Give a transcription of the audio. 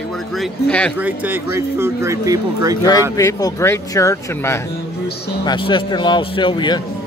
What a great day, great food, great people, great God. Great people, great church, and my sister-in-law, Sylvia.